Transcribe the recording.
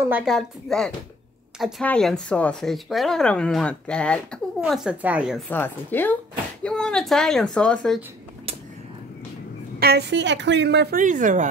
I got that Italian sausage, but I don't want that. Who wants Italian sausage? You? You want Italian sausage? I see I cleaned my freezer out.